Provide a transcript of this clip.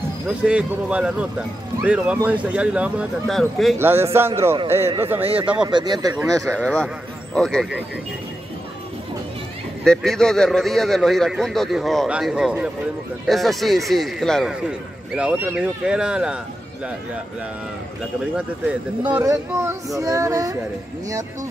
No sé cómo va la nota, pero vamos a ensayar y la vamos a cantar, ¿ok? La de Sandro, Rosa Mejía, estamos pendientes con esa, ¿verdad? Ok. Te pido de rodillas de los iracundos, dijo. Sí la podemos cantar. Esa sí, sí, claro. Sí. La otra me dijo que era la que me dijo antes de no renunciaré ni a tu